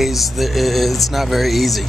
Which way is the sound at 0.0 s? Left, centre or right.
Centre.